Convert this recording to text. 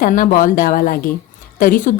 त्यांना बॉल द्यावा लागे. तरीसुद्धा.